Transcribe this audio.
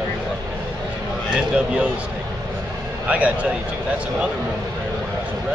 You know, the NWO's taking over. I got to tell you, too, that's another moment there where as a